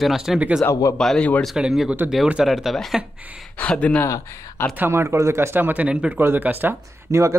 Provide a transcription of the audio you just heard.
ಅಷ್ಟೇ, because ಆ biology ವರ್ಡ್ಸ್ಗಳು ನಿಮಗೆ ಗೊತ್ತು, ದೇವ್ರ ಥರ ಇರ್ತವೆ. ಅದನ್ನು ಅರ್ಥ ಮಾಡ್ಕೊಳ್ಳೋದು ಕಷ್ಟ ಮತ್ತು ನೆನ್ಪಿಟ್ಕೊಳ್ಳೋದು ಕಷ್ಟ. ನೀವು.